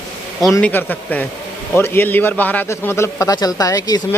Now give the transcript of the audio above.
On नहीं कर सकते हैं। और ये लीवर बाहर आता है, इसका मतलब पता चलता है कि इसमें।